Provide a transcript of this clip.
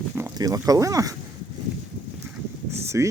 От Віла Калина. Світ.